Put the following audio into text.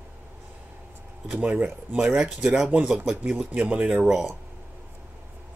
Look at my reaction to that one is like me looking at Monday Night Raw.